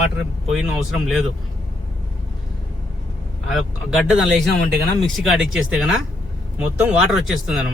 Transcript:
Water పోయిన అవసరం లేదు. ఆ గడ్డ దానిలో వేసినామంటే కన్నా మిక్సీ కాడ ఇచ్చేస్తే కన్నా మొత్తం వాటర్ వచ్చేస్తుంది.